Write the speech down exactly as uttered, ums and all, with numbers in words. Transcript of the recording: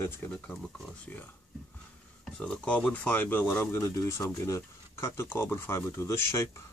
That's gonna come across here. So the carbon fiber, what I'm gonna do is I'm gonna cut the carbon fiber to this shape.